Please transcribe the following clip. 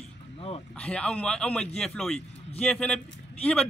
Ayi, anw ma diɲɛ filɛ o ye. Diɲɛ fɛnɛ i ɲɛ bɛ.